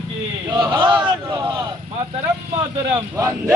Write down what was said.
Mataram Mataram.